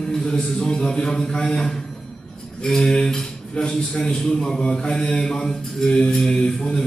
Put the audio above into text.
Unsere Saison, da wir haben keine, vielleicht ist keine Sturm, aber keine Mann vorne.